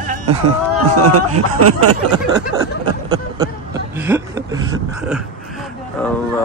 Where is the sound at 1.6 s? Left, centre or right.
Right.